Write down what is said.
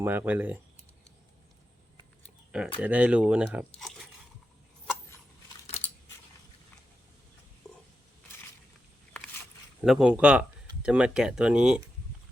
Mark ไว้เลย จะได้รู้นะครับ แล้วผมก็จะมาแกะตัวนี้